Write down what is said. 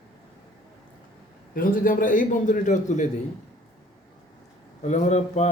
এখন যদি আমরা এই বন্ধনীটা তুলে দিই, তাহলে আমরা